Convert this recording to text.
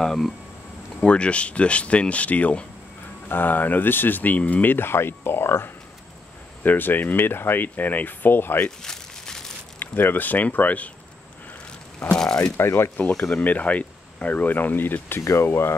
Were just this thin steel. Now this is the mid-height bar. There's a mid-height and a full height. They're the same price. I like the look of the mid-height. I really don't need it to go.